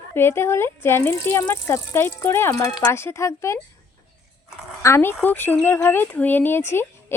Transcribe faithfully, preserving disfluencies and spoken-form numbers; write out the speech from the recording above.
পেতে হলে চ্যানেলটি আমার সাবস্ক্রাইব করে আমার পাশে থাকবেন। আমি খুব সুন্দরভাবে ধুয়ে নিয়েছি।